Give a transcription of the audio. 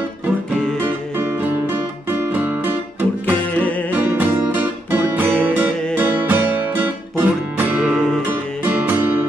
Porquê? Porquê? Porquê? Porquê?